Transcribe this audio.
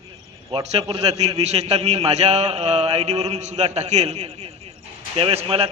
व्हॉट्सॲपवर जातील, विशेषतः मी माझ्या IDवरून सुद्धा टाकेल. त्यावेळेस मला.